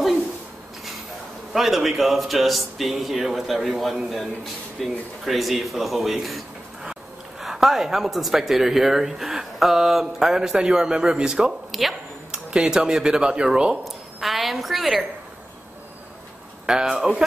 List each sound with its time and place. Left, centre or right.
1.5 s speech: centre
6.8 s dog: centre
7.4 s speech: centre
11.7 s speech: centre
12.3 s speech: centre
13.8 s a woman's voice: centre
16.6 s speech: centre